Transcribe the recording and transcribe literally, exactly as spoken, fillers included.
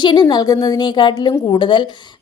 മനുഷ്യന് നൽകുന്നതിനേക്കാട്ടിലും കൂടുതൽ.